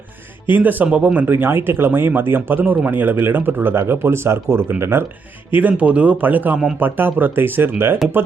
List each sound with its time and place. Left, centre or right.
0.5 s speech: right
5.5 s speech: right